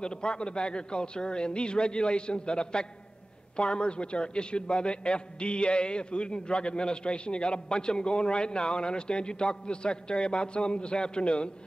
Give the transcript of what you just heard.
The Department of Agriculture and these regulations that affect farmers, which are issued by the FDA, Food and Drug Administration. You got a bunch of them going right now, and I understand you talked to the Secretary about some of them this afternoon.